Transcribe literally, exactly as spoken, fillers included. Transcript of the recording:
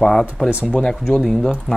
Quatro, parecia um boneco de Olinda.